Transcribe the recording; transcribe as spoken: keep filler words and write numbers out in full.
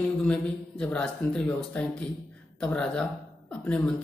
युग में भी जब राजतंत्री व्यवस्थाएं थी तब राजा अपने मंत्री।